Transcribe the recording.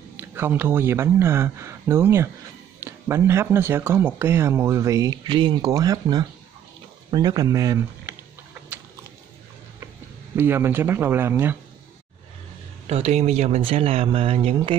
Không thua gì bánh nướng nha. Bánh hấp nó sẽ có một cái mùi vị riêng của hấp nữa. Nó rất là mềm. Bây giờ mình sẽ bắt đầu làm nha. Đầu tiên bây giờ mình sẽ làm những cái.